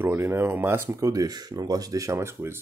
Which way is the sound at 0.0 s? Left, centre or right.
Right.